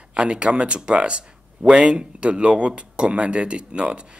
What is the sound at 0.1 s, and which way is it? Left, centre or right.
Speech, right.